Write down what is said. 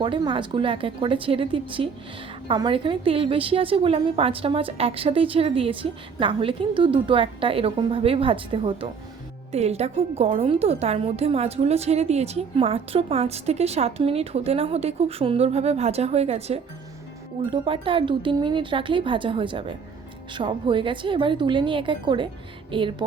পরে মাছগুলো এক এক করে ছেড়ে দিচ্ছি। আমার এখানে তেল বেশি আছে বলে আমি 5টা মাছ একসাথেই ছেড়ে দিয়েছি, না হলে কিন্তু দুটো একটা এরকমভাবেই ভাজতে হতো। তেলটা খুব গরম তো, তার মধ্যে মাছগুলো ছেড়ে দিয়েছি। মাত্র 5 থেকে 7 মিনিট হতে না হতে খুব সুন্দরভাবে ভাজা হয়ে গেছে। উল্টো পাটটা আর 2-3 মিনিট রাখলেই ভাজা হয়ে যাবে। সব হয়ে গেছে, এবারে তুলে নিই এক এক করে। এরপর।